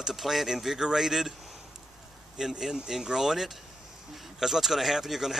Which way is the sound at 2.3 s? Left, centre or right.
Centre.